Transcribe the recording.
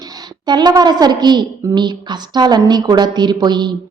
తెల్లవారేసరికి మీ కష్టాలన్నీ కూడా తీరిపోయి.